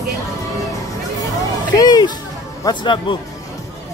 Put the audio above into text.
Sheesh! What's that book?